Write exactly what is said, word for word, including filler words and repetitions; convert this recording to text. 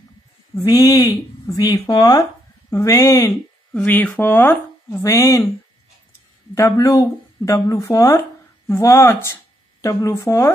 V, V for van, V for van. W, W for watch, W for.